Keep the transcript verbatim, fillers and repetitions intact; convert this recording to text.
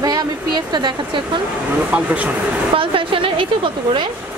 ভাই আমি পিএফটা দেখাচ্ছি এখন। পাল ফ্যাশন। পাল ফ্যাশনের এটা কত করে?